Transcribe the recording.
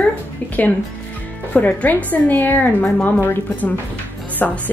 We can put our drinks in there, and my mom already put some sausage.